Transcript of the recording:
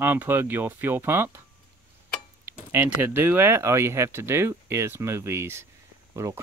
Unplug your fuel pump. And to do that, all you have to do is move these little